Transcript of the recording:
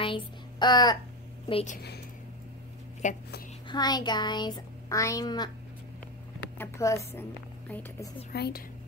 Guys, wait. Okay. Hi guys, I'm a person. Wait, is this right?